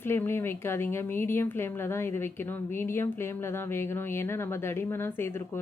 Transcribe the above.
ஃப்ளேம்லேயும் வைக்காதீங்க, மீடியம் ஃப்ளேமில் தான் இது வைக்கணும். மீடியம் ஃப்ளேமில் தான் வேகணும். ஏன்னா நம்ம தடிமனாக செய்திருக்கோம்.